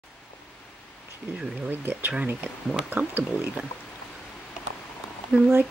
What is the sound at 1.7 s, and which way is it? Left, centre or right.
Speech, right.